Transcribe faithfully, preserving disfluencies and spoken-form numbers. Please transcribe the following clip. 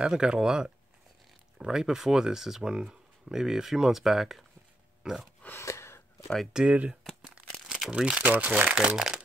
I haven't got a lot. Right before this is when, maybe a few months back, no, I did restart collecting.